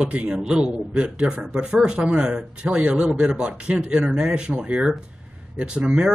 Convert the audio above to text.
Looking a little bit different. But first, I'm going to tell you a little bit about Kindt International here. It's an